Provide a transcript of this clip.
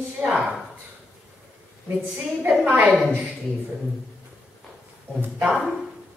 Jagd mit 7 Meilenstiefeln. Und dann